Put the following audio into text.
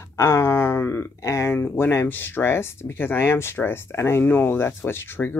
And when I'm stressed, because I am stressed and I know that's what's triggering.